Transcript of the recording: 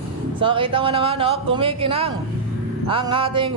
So kita mo naman, oh, kumikinang ang ating